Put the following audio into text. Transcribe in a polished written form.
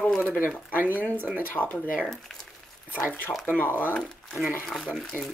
A little bit of onions on the top of there. So I've chopped them all up, and then I have them in